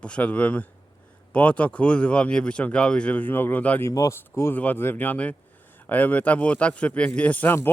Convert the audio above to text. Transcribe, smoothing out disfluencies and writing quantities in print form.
Poszedłem. Po to kurwa mnie wyciągałeś, żebyśmy oglądali most kurwa drewniany. A ja mówię, tam było tak przepięknie, jeszcze tam.